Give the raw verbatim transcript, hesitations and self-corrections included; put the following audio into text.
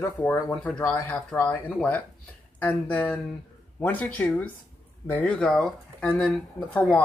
Four, one for dry, half dry, and wet. And then once you choose, there you go. And then for water.